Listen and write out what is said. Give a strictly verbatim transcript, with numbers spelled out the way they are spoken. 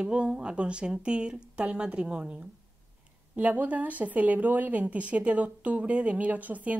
Llevó a consentir tal matrimonio. La boda se celebró el veintisiete de octubre de mil ochocientos.